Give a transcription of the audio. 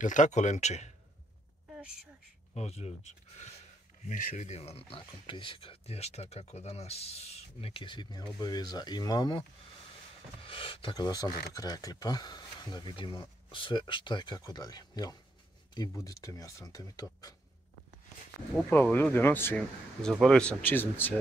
Jel tako, Lenči? Mi se vidimo nakon prisjeka. Gdje, šta, kako danas neke sitnih obaveza imamo. Tako da ostanite do kraja klipa da vidimo sve šta je kako dalje. Jel? I budite mi, ostanite mi top. Upravo, ljudi, nosim, zaboravio sam čizmice.